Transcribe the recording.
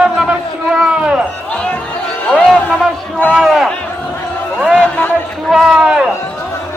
నమః శివాయ, ఓం నమః శివాయ, ఓం నమః శివాయ.